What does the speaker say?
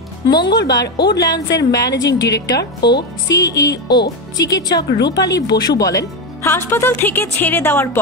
মঙ্গলবার উডল্যান্ডসের managing director ও CEO চিকিৎসক রূপালী বসু বলেন, হাসপাতাল থেকে ছেড়ে দেওয়ার পর।